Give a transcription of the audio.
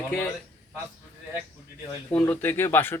15 থেকে 62।